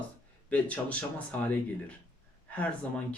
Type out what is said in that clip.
Ve çalışamaz hale gelir. Her zaman.